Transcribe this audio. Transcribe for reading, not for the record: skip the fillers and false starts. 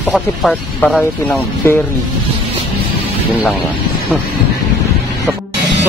Ito kasi part variety ng berry. Yun lang yun. So